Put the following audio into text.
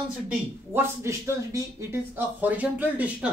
D. What's distance D? It is a horizontal distance.